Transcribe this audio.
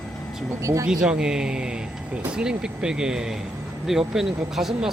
지금 모기장에 그 슬링 빅백에, 근데 옆에는 그 가슴.